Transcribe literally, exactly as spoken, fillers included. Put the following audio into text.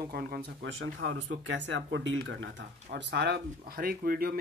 कौन कौन सा क्वेश्चन था और उसको कैसे आपको डील करना था, और सारा हर एक वीडियो में।